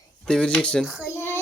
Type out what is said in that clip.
Devireceksin.